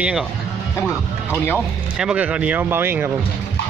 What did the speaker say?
ยังก่อน แฮมเบอร์เกอร์ข้าวเหนียว แฮมเบอร์เกอร์ข้าวเหนียวเบาเองครับผม